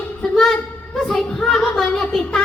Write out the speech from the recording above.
ฉันว่าก็ใช้ผ้าพวกมันเนี่ยปิดตา